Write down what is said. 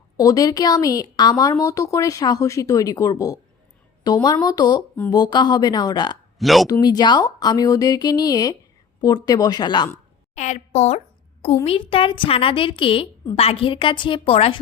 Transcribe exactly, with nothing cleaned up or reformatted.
ওদেরকে আমি আমার মতো করে সাহসী তৈরি করব। তোমার মতো বোকা হবে না ওরা। তুমি যাও, আমি ওদেরকে নিয়ে পড়তে বসালাম। এরপর কুমির তার ছানাদেরকে বাঘের কাছে পড়াশোনা।